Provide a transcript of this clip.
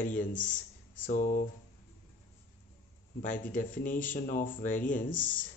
Variance. So by the definition of variance,